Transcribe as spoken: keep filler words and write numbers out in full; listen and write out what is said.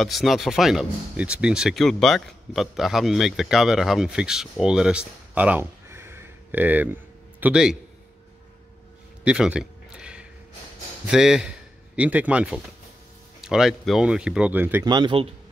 It's not for final. It's been secured back, but I haven't made the cover, I haven't fixed all the rest around. Um, today, different thing. The intake manifold. All right, the owner, he brought the intake manifold.